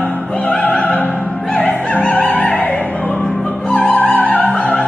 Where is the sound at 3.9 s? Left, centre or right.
Left.